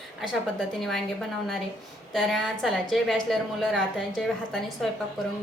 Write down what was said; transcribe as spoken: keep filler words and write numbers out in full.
अशा पद्धतीने वांगे बनवणार आहे. तर चला, जे बॅचलर मुलं राहतात, जे हाताने स्वयंपाक करून.